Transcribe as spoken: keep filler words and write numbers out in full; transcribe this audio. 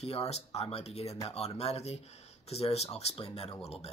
P Rs. I might be getting that automatically 'cause there's, I'll explain that in a little bit.